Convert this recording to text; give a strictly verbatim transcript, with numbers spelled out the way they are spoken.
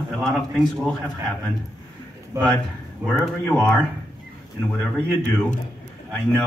A lot of things will have happened, but wherever you are and whatever you do, I know.